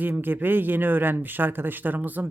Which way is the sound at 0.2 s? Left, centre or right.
Right.